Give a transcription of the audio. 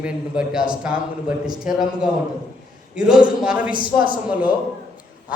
బట్టి, ఆ స్ట్రాంగ్ను బట్టి స్థిరంగా ఉంటుంది. ఈరోజు మన విశ్వాసములో.